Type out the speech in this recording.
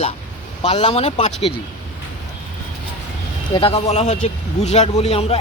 পাল্লা মানে 5 কেজি। এটাকে বলা হচ্ছে গুজরাট বলি আমরা।